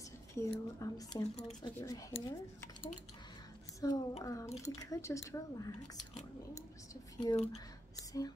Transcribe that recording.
A few samples of your hair, okay? So if you could just relax for me, just a few samples.